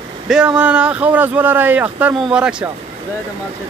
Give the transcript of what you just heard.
ډېره مننه، ښه ورځ ولرئ، اختر مو مبارک شه. خدای د مال.